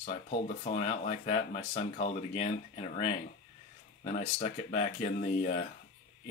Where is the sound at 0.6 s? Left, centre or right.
Left.